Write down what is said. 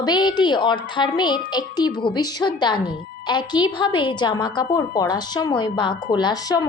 তবে এটি অর্থার্মের একটি ভবিষ্যদ্বাণী। একইভাবে জামাকাপড় পরার সময় বা খোলার সময়।